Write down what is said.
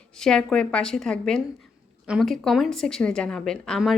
Share করে পাশে থাকবেন, আমাকে কমেন্ট সেকশনে জানাবেন আমার।